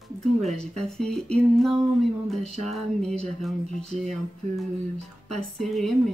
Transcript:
Donc voilà, j'ai pas fait énormément d'achats, mais j'avais un budget un peu, pas serré, mais